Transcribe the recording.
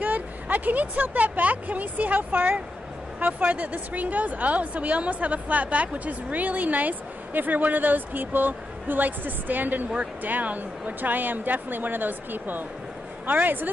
Good. Can you tilt that back? Can we see how far the screen goes? Oh, so we almost have a flat back, which is really nice if you're one of those people who likes to stand and work down, which I am definitely one of those people. All right, so this